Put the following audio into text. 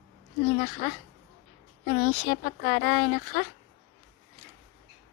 นี่นะคะ อันนี้ใช้ปากกาได้นะคะ